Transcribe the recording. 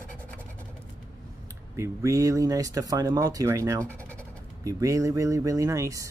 Be really nice to find a multi right now. Be really, really, really nice.